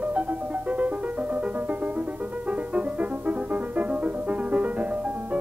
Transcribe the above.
(no speech)